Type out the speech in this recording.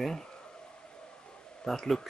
That looks.